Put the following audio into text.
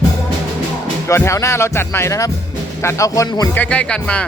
ส่วนแถวหน้าเราจัดใหม่นะครับ จัดเอาคนหุ่นใกล้ ๆ กันมา